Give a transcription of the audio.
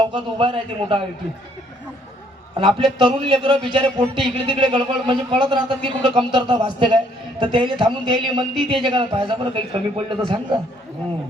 चौकात उभा राहते मोठा IT. आणि आपले तरुण लेकरं बिचारे पोट्टे इकडे तिकडे गडबड म्हणजे पळत राहतात की कुठं कमतरता भासते काय, तर त्याला थांबून त्याला म्हणती त्याच्या घरात पाहायचा बरं, काही कमी पडलं तर सांगा.